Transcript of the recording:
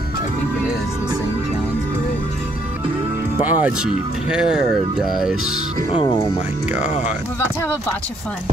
I think it is the St. John's Bridge. Bocce paradise. Oh my God. We're about to have a bocce fun.